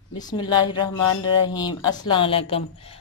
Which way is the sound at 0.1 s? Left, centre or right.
Centre.